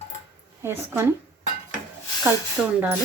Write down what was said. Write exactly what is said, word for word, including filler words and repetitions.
వేసుకొని కలుపుతూ ఉండాలి.